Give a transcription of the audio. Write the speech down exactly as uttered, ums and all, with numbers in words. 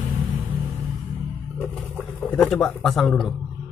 Kita coba pasang dulu.